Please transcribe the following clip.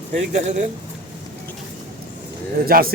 এদিক দেখে দেন জার্সি।